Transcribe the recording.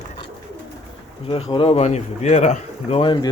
Że choroba nie wybiera, gołębie.